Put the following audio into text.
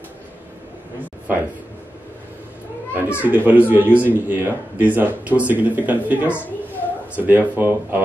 5. And you see the values we are using here, these are two significant figures. So therefore our